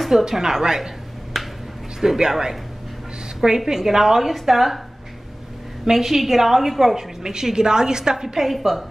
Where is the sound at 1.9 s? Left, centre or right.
Centre.